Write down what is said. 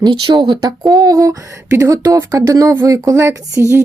Нічого такого, підготовка до нової колекції.